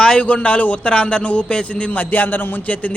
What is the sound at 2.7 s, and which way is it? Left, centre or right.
Speech, left.